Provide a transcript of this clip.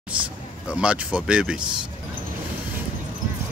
A March for Babies.